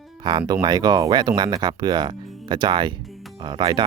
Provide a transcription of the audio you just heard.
ผ่านตรงไหนก็แวะตรงนั้นนะครับ เพื่อกระจาย รายได้